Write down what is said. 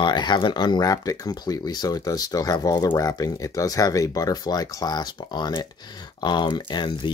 I haven't unwrapped it completely, so it does still have all the wrapping. It does have a butterfly clasp on it, and the